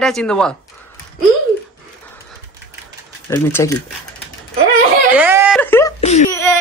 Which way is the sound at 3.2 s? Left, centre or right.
Centre.